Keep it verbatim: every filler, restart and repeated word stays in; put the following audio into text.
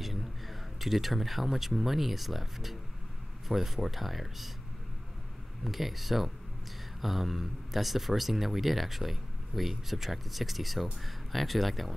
To determine how much money is left for the four tires. Okay, so um, that's the first thing that we did actually. We subtracted sixty, so I actually like that one.